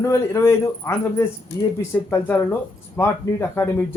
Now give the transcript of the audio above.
2025 Andhra Pradesh EAPCET ఫలితాలలో smart neat academy.